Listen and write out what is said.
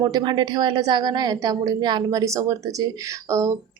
मोठे भांडे ठेवायला जागा नाही आहे, त्यामुळे मी अलमारीचं वरतं जे.